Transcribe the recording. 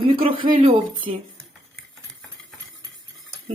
В мікрохвильовці.